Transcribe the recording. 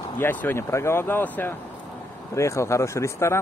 Я сегодня проголодался, приехал в хороший ресторан.